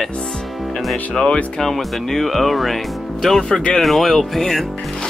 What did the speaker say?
And they should always come with a new O-ring. Don't forget an oil pan.